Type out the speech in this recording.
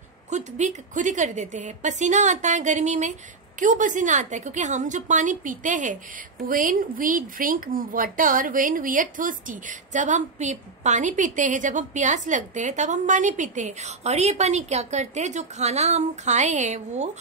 खुद ही कर देते हैं। पसीना आता है गर्मी में, क्यों पसीना आता है? क्योंकि हम जो पानी पीते हैं, when we drink water when we are thirsty, जब हम पानी पीते हैं, जब हम प्यास लगते हैं तब हम पानी पीते हैं, और ये पानी क्या करते हैं, जो खाना हम खाए हैं वो।